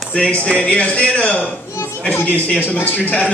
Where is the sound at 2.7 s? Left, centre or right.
Left.